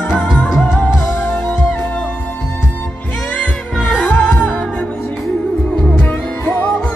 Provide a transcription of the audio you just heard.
In my heart there was you.